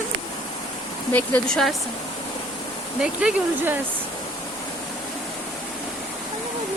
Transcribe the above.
Bekle, düşersin. Bekle, göreceğiz.